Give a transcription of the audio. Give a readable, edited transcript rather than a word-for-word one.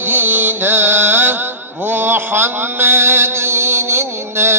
Muhammedin.